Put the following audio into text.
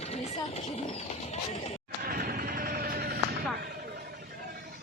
Sakit.